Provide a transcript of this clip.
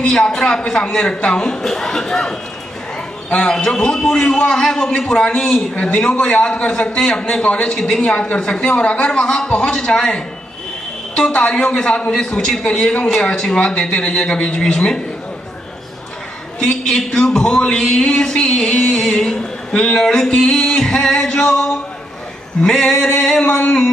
की यात्रा आपके सामने रखता हूँ। जो भूतपूर्व युवा है वो अपनी पुरानी दिनों को याद कर सकते हैं, अपने कॉलेज के दिन याद कर सकते हैं, और अगर वहाँ पहुँच जाएं तो तालियों के साथ मुझे सूचित करिएगा, मुझे आशीर्वाद देते रहिएगा बीच बीच में कि एक भोली सी लड़की है जो मेरे मन।